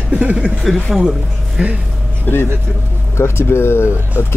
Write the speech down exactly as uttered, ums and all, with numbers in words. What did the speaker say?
Перепуганный. Рит, как тебе от